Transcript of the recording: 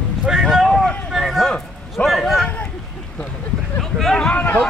Spelen! Spelen! Spelen!